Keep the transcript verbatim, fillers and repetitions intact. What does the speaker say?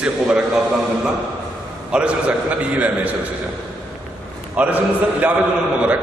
Olarak adlandırılan aracımız hakkında bilgi vermeye çalışacağım. Aracımızda ilave donanım olarak